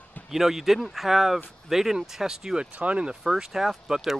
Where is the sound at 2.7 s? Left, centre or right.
Right.